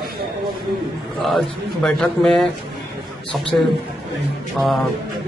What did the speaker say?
आज बैठक में सबसे।